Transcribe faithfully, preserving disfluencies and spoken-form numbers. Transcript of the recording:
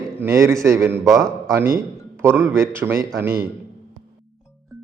நேரிசை வெண்பா அணி பொருள் வேற்றுமை அணி.